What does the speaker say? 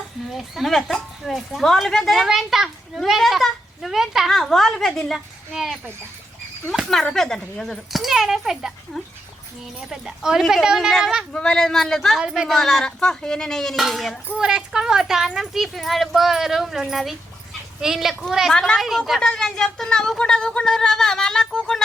నువ్వేస్తా. నువ్వెత్తా? నువ్వేస్తా. వాళ్ళు పెద్ద. నువ్వెంత? నువ్వెంత? నువ్వెంత? వాళ్ళు పెద్ద ఇలా. నేనే పెద్ద. మర్ర పెద్ద అంటారు ఇక చూడు. నేనే పెద్ద, నేనే పెద్ద. ఓళ్ళు పెద్ద ఉన్నారా? లేదు మనలేదు. వాళ్ళు పెద్ద. పో, నేను వేయను, వేయాలి. కూర వేసుకొని పోతా. అన్నం టిఫిన్ ఆడ రూమ్ లో ఉన్నది. ఇంట్లో కూర మళ్ళా వేసుకొని తింటా. కూకుంటది, నేను చెప్తున్నా, ఊకుంటది, ఊకుంటది రావా, మళ్ళా కూకుండా.